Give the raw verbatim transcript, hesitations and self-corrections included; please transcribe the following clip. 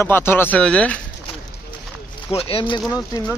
পাথর আছে ওই যে, এমনি কোনো চিহ্ন।